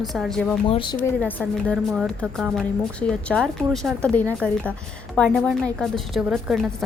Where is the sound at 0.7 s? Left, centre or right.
Centre.